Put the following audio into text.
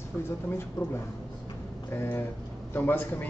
Foi exatamente o problema. Então, basicamente,